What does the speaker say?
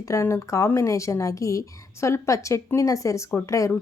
ಚಿತ್ರಾನ್ನದ combination ಆಗಿ ಸ್ವಲ್ಪ ಚಟ್ನಿನ ಸೇರಿಸ್ಕೊಟ್ರೆ.